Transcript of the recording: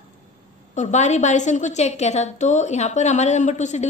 और बारी बारी से उनको चेक किया था। तो यहाँ पर हमारे नंबर 2 से।